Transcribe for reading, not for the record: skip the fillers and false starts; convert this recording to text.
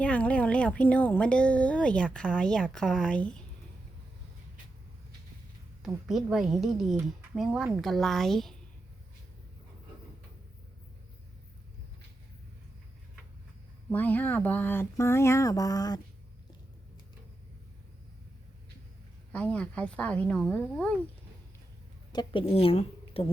ย่างแล้วแล้วพี่น้องมาเด้ออยากขายอยากขาย ต้องปิดไว้ให้ดีๆแมงวันกันหลาย ไม้5 บาท ไม้5 บาท ขายยากขายซ่าพี่น้องเอ้ย จักเป็นเอียงตรง